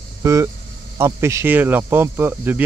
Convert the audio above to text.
peut empêcher la pompe de bien